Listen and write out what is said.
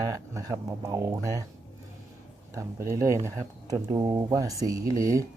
ๆนะครับเบาๆนะ ทำไปเรื่อยๆนะครับ จนดูว่าสีหรือ